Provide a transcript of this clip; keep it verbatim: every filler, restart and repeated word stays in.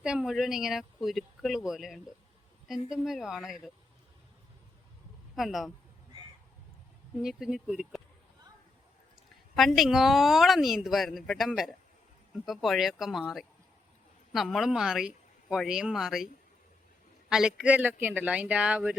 മുഴുവൻ ഇങ്ങനെ കുരുക്കൾ പോലെയുണ്ട്. എന്തും മരമാണോ ഇത്? കണ്ടോ, കുഞ്ഞി കുഞ്ഞി കുരുക്കൾ. പണ്ട് ഇങ്ങോളം നീന്തുമായിരുന്നു ഇവിടം വരെ. ഇപ്പൊ പുഴയൊക്കെ മാറി, നമ്മളും മാറി, പുഴയും മാറി. അലക്കുകല്ലൊക്കെ ഉണ്ടല്ലോ, അതിന്റെ ആ ഒരു.